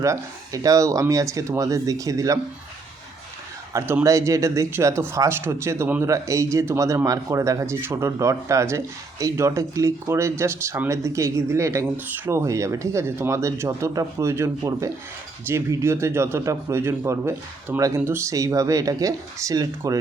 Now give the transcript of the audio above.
এটাও আমি আজকে তোমাদের দেখিয়ে দিলাম। আর তোমরা এই যে এটা দেখছো এত ফাস্ট হচ্ছে, তো বন্ধুরা এই যে তোমাদের মার্ক করে দেখাচ্ছি ছোটো ডটটা আছে, এই ডটে ক্লিক করে জাস্ট সামনের দিকে এগিয়ে দিলে এটা কিন্তু স্লো হয়ে যাবে, ঠিক আছে। তোমাদের যতটা প্রয়োজন পড়বে, যে ভিডিওতে যতটা প্রয়োজন পড়বে তোমরা কিন্তু সেইভাবে এটাকে সিলেক্ট করে।